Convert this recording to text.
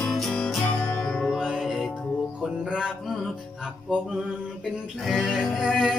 ด้วยถูกคนรักหักอกเป็นแผล